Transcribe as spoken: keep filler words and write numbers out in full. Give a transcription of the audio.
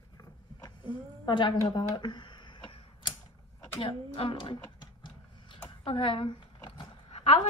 My jacket help out. Yeah, I'm annoying. Okay. I like.